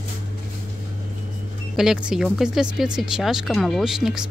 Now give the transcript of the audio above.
В коллекции емкость для специй, чашка, молочник.